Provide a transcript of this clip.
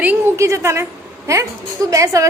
Ring મૂકી છે તને? હે, તું બેસ હવે.